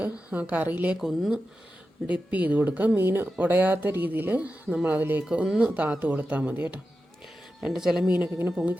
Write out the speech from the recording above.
ആ കറിയിലേക്കൊന്ന് ഡിപ്പ് ചെയ്ത് കൊടുക്കുക. മീൻ ഉടയാത്ത രീതിയിൽ നമ്മളതിലേക്ക് ഒന്ന് താത്ത് കൊടുത്താൽ മതി കേട്ടോ. എന്റെ ചില മീനൊക്കെ ഇങ്ങനെ പൊങ്ങി.